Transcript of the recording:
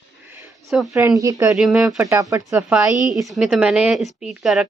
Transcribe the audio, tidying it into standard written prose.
So friend, ये कर रही हूँ मैं फटाफट सफाई। इसमें तो मैंने स्पीड कर रखा।